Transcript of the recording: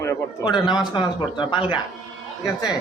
ওটা নামাজ টামাজ পড়তো না, পালগা, ঠিক আছে।